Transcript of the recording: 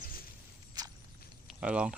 ลอง